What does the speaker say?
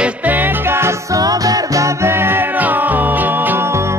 Este caso verdadero.